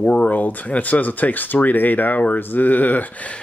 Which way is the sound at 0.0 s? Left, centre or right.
Left.